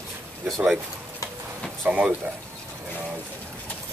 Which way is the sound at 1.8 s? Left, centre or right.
Right.